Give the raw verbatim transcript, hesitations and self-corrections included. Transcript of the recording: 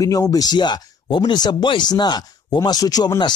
Ne wɔn bɛhyia a, wɔn ne sɛ boys na wɔn asokyi wɔn na.